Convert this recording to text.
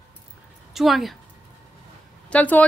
चूहा गया, चल सो।